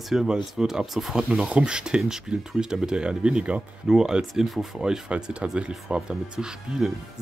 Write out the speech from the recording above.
Weil es wird ab sofort nur noch rumstehen. Spielen tue ich damit ja eher weniger. Nur als Info für euch, falls ihr tatsächlich vorhabt, damit zu spielen.